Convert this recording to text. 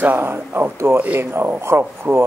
เอาตัวเองเอาครอบครัว